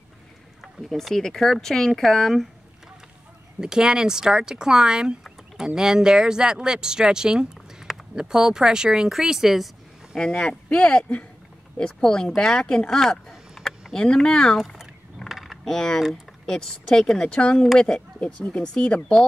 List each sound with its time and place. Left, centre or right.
0.8 s speech: centre
3.6 s a woman's voice: centre
10.1 s speech: centre
14.8 s mechanisms: centre
15.6 s speech: centre